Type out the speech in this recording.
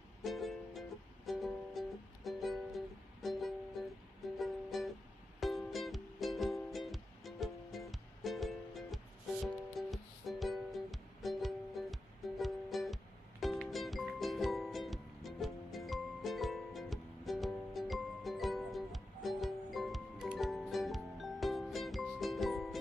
(no speech)